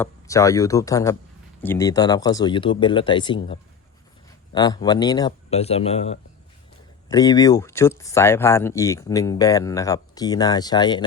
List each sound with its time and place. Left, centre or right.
0.0 s speech: centre